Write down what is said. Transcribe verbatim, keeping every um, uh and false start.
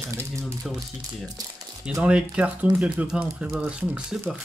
Un deck Dino Looter aussi qui est, qui est dans les cartons quelque part en préparation, donc c'est parfait.